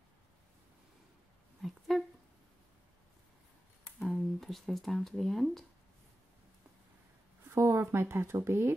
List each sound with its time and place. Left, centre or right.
1.6 s a sound: centre
4.0 s speech: centre
7.4 s speech: right